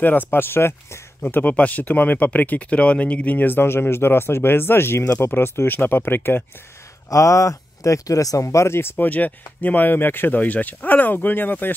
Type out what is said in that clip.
Teraz patrzę, no to popatrzcie, tu mamy papryki, które one nigdy nie zdążą już dorosnąć, bo jest za zimno po prostu już na paprykę. A te, które są bardziej w spodzie, nie mają jak się dojrzeć. Ale ogólnie no to jeszcze